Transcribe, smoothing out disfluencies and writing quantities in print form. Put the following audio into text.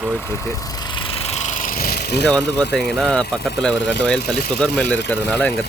போயிட்டுருக்கு. இங்கே வந்து பார்த்தீங்கன்னா பக்கத்தில் ஒரு 2 வயல் தள்ளி சுகர் மில் இருக்கிறதுனால இங்கே.